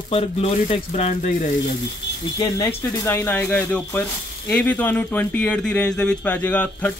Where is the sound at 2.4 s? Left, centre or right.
Centre.